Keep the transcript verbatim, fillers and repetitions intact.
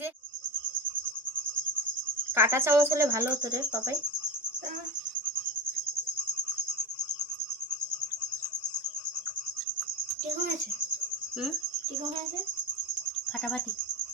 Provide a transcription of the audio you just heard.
কাঁটা চামচ হলে ভালো হতো রে পাপাই। কিরকম আছে? হুম। কিরকম হয়েছে? ফাটাফাটি।